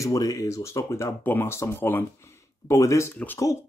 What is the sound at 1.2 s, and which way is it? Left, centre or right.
Speech, left.